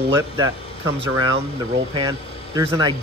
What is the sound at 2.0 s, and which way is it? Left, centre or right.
Speech, centre.